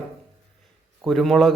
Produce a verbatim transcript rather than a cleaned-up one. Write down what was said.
കുരുമുളക്.